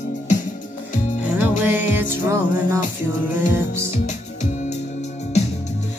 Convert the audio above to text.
And the way it's rolling off your lips.